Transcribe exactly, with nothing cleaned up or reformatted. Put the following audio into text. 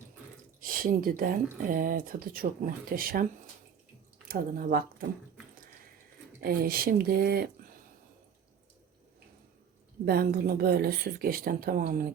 Şimdiden e, tadı çok muhteşem. Tadına baktım. E, şimdi ben bunu böyle süzgeçten tamamını